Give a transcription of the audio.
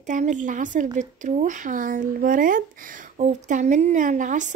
تعمل العسل بتروح على الورد وبتعملنا العسل.